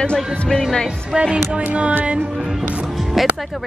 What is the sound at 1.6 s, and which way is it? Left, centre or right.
Music, right.